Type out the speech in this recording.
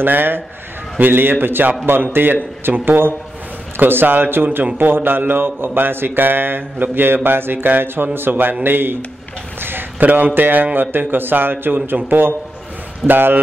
នាវេលាបញ្ចប់បុណ្យទៀត ចំពោះកុសលជូនចំពោះដល់លោកឧបាសិកា លោកយាយឧបាសិកាឈុនសវណ្ណី ព្រមទាំងឧទ្ទិសកុសលជូនចំពោះដល់។